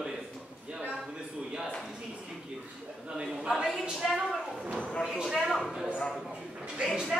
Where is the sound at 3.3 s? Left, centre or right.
Centre.